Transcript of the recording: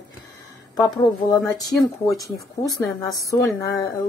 Попробовала начинку, очень вкусная, на соль, на